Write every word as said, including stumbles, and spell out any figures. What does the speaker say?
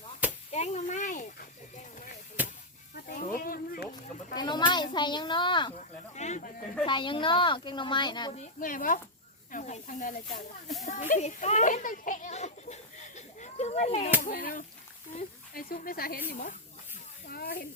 แกงหน่อไม้ มาแต่งแกงหน่อไม้ แกงหน่อไม้ใส่ยังนอ ใส่ยังนอแกงหน่อไม้นั่น เมื่อยบ่เอาทางใดเลยจ้ะ เห็นแต่แขว คือมันแหลก ไอ้ซุกได้สาเห็นอยู่บ่ อ๋อเห็น